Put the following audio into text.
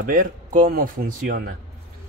Ver cómo funciona.